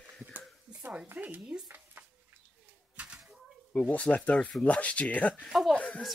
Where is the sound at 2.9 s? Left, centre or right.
Right.